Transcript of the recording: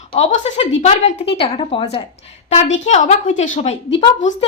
অবশেষে দীপার ব্যাগ থেকেই টাকাটা পাওয়া যায়। তা দেখে অবাক হয়ে যায় সবাই। দীপা বুঝতে